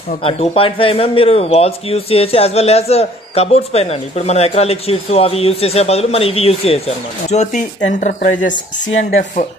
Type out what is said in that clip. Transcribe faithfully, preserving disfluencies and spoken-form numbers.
ఆ two point five MM మీరు walls కి యూస్ చేయొచ్చు, as well as cupboards పైన అండి. ఇప్పుడు మనం అక్రాలిక్ షీట్స్ అవి యూస్ చేసే బదులు మనం ఇవి యూస్ చేయొచ్చు అనమాట. Jyothi enterprises C and F.